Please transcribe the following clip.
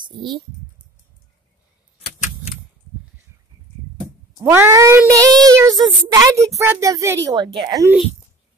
See? Wormy, you're suspended from the video again.